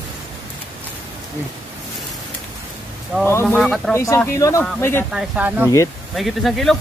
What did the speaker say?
So mga katropa, isang kilo no? Mahigit. Tayo sa ano? Mahigit. Mahigit isang kilo.